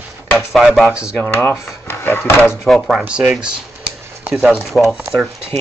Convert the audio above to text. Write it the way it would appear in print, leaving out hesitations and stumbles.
Got 5 boxes going off. Got 2012 Prime Sigs, 2012-13.